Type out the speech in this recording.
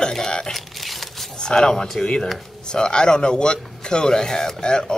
I got. So, I don't want to either. So I don't know what code I have at all.